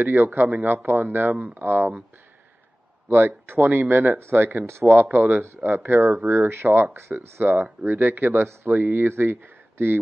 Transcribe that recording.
Video coming up on them. Like 20 minutes I can swap out a pair of rear shocks. It's ridiculously easy. The